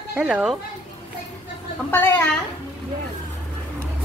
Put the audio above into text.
Hello? Ampalaya? Yes.